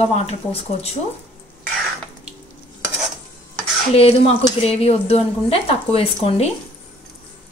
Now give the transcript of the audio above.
Water పోసుకోవచ్చు. లేదు మాకు gravy వద్దు అనుకుంటే తక్కువ వేసుకోండి.